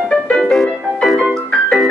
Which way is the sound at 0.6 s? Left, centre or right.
Centre.